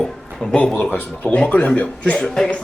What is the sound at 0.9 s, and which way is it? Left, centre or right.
Speech, left.